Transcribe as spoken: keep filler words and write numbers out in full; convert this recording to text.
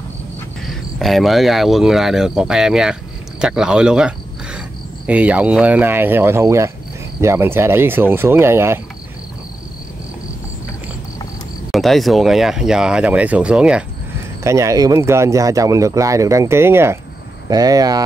Này mới ra quân ra được một em nha, chắc lội luôn á. Hy vọng nay sẽ hội thu nha. Giờ mình sẽ đẩy xuồng xuống nha nhà. Mình tới xuồng rồi nha, giờ hai chồng mình đẩy xuồng xuống nha. Cả nhà yêu mến kênh cho hai chồng mình được like, được đăng ký nha. Để.